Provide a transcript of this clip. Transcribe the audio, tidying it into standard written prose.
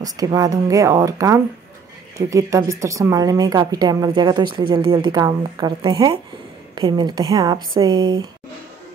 उसके बाद होंगे और काम, क्योंकि इतना बिस्तर संभालने में ही काफ़ी टाइम लग जाएगा, तो इसलिए जल्दी जल्दी काम करते हैं। फिर मिलते हैं आपसे।